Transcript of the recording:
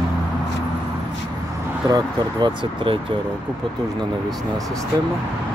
Трактор 23 року, потужна навісна система.